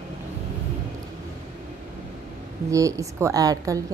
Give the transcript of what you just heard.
ये इसको ऐड कर लिया।